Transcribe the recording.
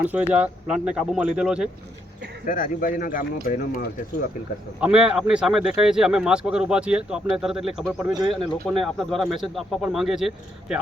માણસોએ જ આ પ્લાન્ટને કાબૂમાં લીધેલો છે. સર, આજુબાજુના ગામમાં ભયનો માહોલ છે, શું અપીલ કરશો? અમે આપની સામે દેખાઈએ છીએ, અમે માસ્ક વગર ઊભા છીએ તો આપને તરત એટલી ખબર પડવી જોઈએ અને લોકોને આપના દ્વારા મેસેજ આપવા પણ માંગીએ છીએ કે.